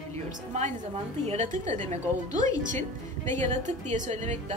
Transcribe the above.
Biliyoruz. Ama aynı zamanda yaratık da demek olduğu için ve yaratık diye söylemek de